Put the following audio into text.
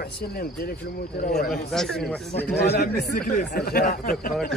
محسن اللي ندي لك الموتور. مرحبا سي محسن. على عمي ال cycliste. بارك.